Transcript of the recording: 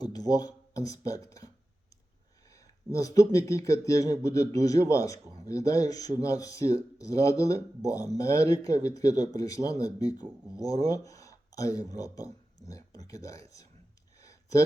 У двох аспектах. Наступні кілька тижнів буде дуже важко. Виглядає, що нас всі зрадили, бо Америка відкрито прийшла на бік ворога, а Європа не прокидається. Це